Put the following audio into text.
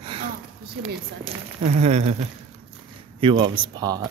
Oh, just give me a second. He loves pot.